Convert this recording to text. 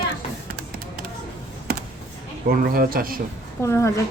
15,400। 15,000।